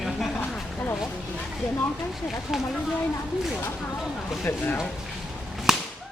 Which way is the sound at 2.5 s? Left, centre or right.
Centre.